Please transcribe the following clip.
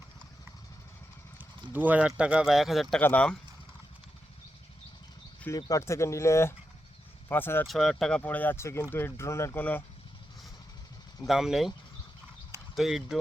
2000 টাকা বা 1000 টাকা দাম। ফ্লিপকার্ট থেকে নিলে 5000 6000 টাকা পড়ে যাচ্ছে, কিন্তু এই ড্রোনের কোনো দাম নেই। তো এই।